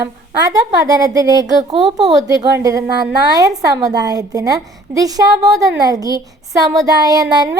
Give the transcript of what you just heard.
അധഃപതനത്തിലേക്ക് കൂപ്പുകുത്തിക്കൊണ്ടിരുന്ന നായർ സമുദായത്തിന് ദിശാബോധം നൽകി സമുദായ നന്മ.